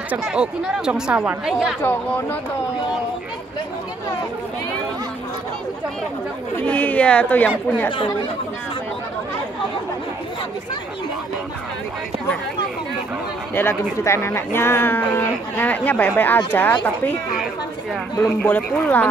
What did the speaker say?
Cenguk Congsawan. Iya tuh yang punya tuh. Nah, dia lagi ceritain neneknya. Neneknya baik-baik aja, tapi belum boleh pulang.